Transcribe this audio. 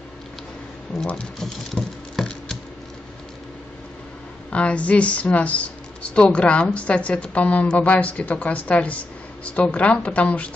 Вот. А здесь у нас 100 грамм. Кстати, это, по-моему, бабаевские только остались 100 грамм, потому что